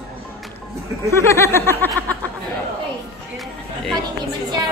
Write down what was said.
对，欢迎你们加。